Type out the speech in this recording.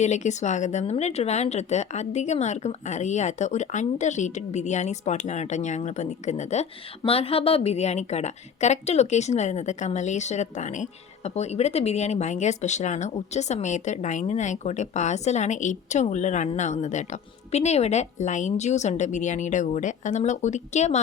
ലേക്ക് സ്വാഗതം. നമ്മുടെ ട്രിവാൻഡ്രത്ത് അധികം ആർക്കും അറിയാത്ത ഒരു അണ്ടർ റേറ്റഡ് ബിരിയാണി സ്പോട്ടിലാണ് കേട്ടോ ഞങ്ങളിപ്പോൾ നിൽക്കുന്നത്. മർഹബ ബിരിയാണി കട. കറക്റ്റ് ലൊക്കേഷൻ വരുന്നത് കമലേശ്വരത്താണ്. അപ്പോൾ ഇവിടുത്തെ ബിരിയാണി ഭയങ്കര സ്പെഷ്യലാണ്. ഉച്ച സമയത്ത് ഡൈനിങ് ആയിക്കോട്ടെ പാഴ്സലാണ് ഏറ്റവും കൂടുതൽ റൺ ആവുന്നത് കേട്ടോ. പിന്നെ ഇവിടെ ലൈം ജ്യൂസ് ഉണ്ട് ബിരിയാണിയുടെ കൂടെ. അത് നമ്മൾ ഒരിക്കൽ